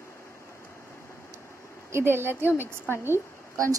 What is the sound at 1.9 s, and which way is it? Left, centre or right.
Speech, right.